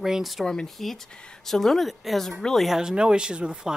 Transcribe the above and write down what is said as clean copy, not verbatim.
Rainstorm, and heat. So Luna really has no issues with the fly.